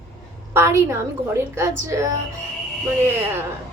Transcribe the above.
পারি না আমি ঘরের কাজ, মানে।